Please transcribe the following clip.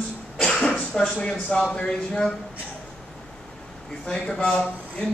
Especially in South Asia. You think about India.